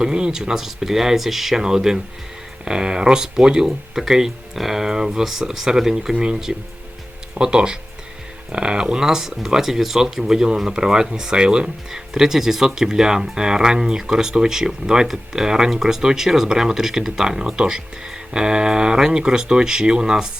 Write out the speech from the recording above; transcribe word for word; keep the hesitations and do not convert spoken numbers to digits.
Ком'юніті у нас розподіляється ще на один е, розподіл такий е, всередині ком'юніті. Отож, е, у нас двадцять відсотків виділено на приватні сейли, тридцять відсотків для ранніх користувачів. Давайте ранні користувачі розберемо трішки детально. Отож, ранні користувачі у нас.